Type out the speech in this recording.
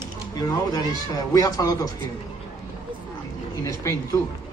You know, that is, we have a lot of here in Spain too.